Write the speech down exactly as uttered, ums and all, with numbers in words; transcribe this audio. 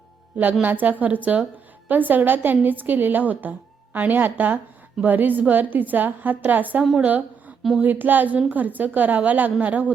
लग्नाचा खर्च पण सगळा त्यांनीच केलेला होता आणि आता भरीसभर तिचा हा त्रासामुळं मोहितला अजून खर्च करावा लागणारा होता.